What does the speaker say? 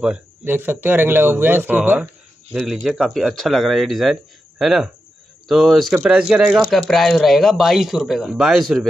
देख सकते हो रिंग लगा हुआ है इसके ऊपर। देख लीजिए काफ़ी अच्छा लग रहा है ये डिज़ाइन, है ना। तो इसका प्राइस क्या रहेगा? इसका प्राइस रहेगा 22 रुपये का। 22 रुपये।